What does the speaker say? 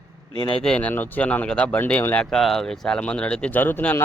నేనైతే నిన్న వచ్చి అన్నాను కదా, బండి ఏం లేక చాలామందిని అడిగితే జరుగుతున్నాయి.